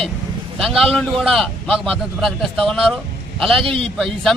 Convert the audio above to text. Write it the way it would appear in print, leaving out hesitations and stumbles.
సంఘాల నుండి కూడా మాకు మద్దతు ప్రకటిస్తూ ఉన్నారు. అలాగే ఈ సమ్మె.